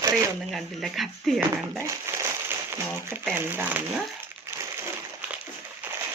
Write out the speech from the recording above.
ഇത്രയൊന്നും കണ്ടില്ല, കത്തിയാ കണ്ടേ. നോക്കട്ടെ എന്താന്ന്.